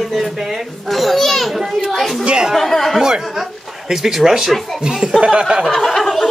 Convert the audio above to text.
In their bags. Yeah, more. He speaks Russian.